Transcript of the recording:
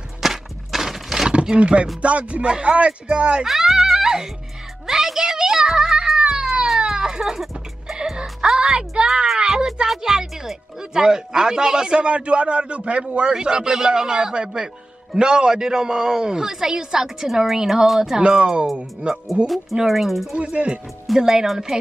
Give me paper. Talk too much. All right, you guys. Ah! They give me a hug. Oh my God! Who taught you how to do it? Who taught you? I taught myself how to do it. I know how to do paperwork. Did you get any help? Trying to play like I don't know how to pay paper. No, I did on my own. Who? So you was talking to Noreen the whole time? No, no. Who? Noreen. Who is that? The lady on the paper.